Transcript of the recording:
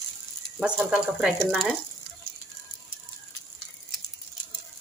बस हल्का हल्का फ्राई करना है।